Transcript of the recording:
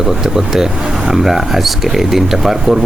করতে করতে আমরা আজকের এই দিনটা পার করব।